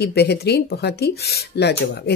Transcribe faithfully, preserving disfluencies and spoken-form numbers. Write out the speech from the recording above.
ही बेहतरीन, बहुत ही लाजवाब।